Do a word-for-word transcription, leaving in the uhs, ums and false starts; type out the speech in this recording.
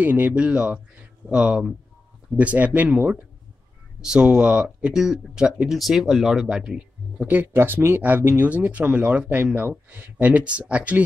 Enable uh, um, this airplane mode, so uh, it'll it'll save a lot of battery. Okay, trust me, I've been using it from a lot of time now, and it's actually